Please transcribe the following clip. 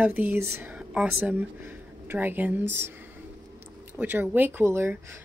I have these awesome dragons, which are way cooler.